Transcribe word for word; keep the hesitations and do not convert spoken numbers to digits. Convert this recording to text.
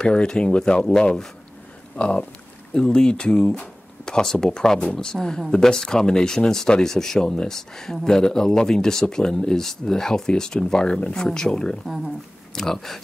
Parenting without love uh, lead to possible problems. Mm-hmm. The best combination, and studies have shown this, mm-hmm. that a loving discipline is the healthiest environment for mm-hmm. children. Mm-hmm. Uh,